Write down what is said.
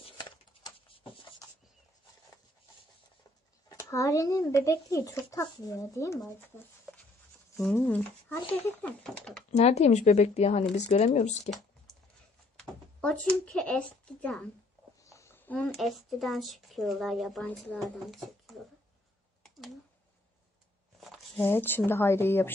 Hare'nin bebekliği çok tatlı ya, değil mi acaba? Hare gerçekten çok tatlı. Neredeymiş bebekliği hani, biz göremiyoruz ki. O çünkü eskiden. Onun eskiden çekiyorlar, yabancılardan çekiyorlar. Evet, şimdi Hayri'yi yapıştırıyoruz.